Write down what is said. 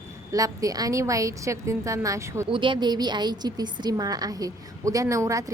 लाभते आणि वाईट शक्तींचा नाश होतो. उद्या देवी आईची तिसरी माळ आहे. उद्या नवरात्री.